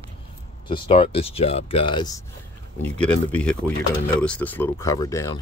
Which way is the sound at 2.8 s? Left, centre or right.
Centre.